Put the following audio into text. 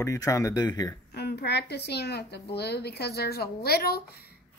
What are you trying to do here? I'm practicing with the blue because there's a little